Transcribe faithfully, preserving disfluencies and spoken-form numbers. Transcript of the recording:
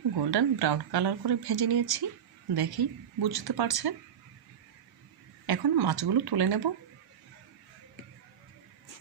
Golden brown colour করে ভেজে নিয়েছি, দেখেই বুঝতে পারছেন। এখন মাছগুলো তুলে নেব।